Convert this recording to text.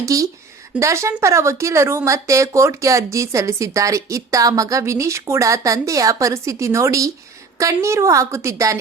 ದರ್ಶನ್ ಪರ ವಕೀಲರು ಮತ್ತೆ ಕೋರ್ಟ್ಗೆ ಅರ್ಜಿ ಸಲ್ಲಿಸಿದ್ದಾರೆ. ಇತ್ತ ಮಗ ವಿನೀಶ್ ಕೂಡ ತಂದೆಯ ಪರಿಸ್ಥಿತಿ ನೋಡಿ ಕಣ್ಣೀರು ಹಾಕುತ್ತಿದ್ದಾನೆ.